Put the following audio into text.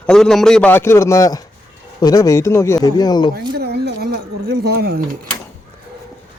അതുപോലെ നമ്മുടെ ഈ ബാക്കിൽ വരുന്ന ഇതിനെ വെയിറ്റ് നോക്കി ഹെവി ആണല്ലോ. ഭയങ്കര നല്ല നല്ല ഒറിജിനൽ സാധനമാണ് ഇത്.